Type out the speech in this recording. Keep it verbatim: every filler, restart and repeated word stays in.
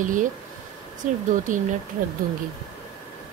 लिए सिर्फ दो तीन मिनट रख दूँगी।